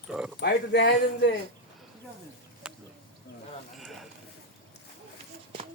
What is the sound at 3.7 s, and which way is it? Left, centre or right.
Speech, centre.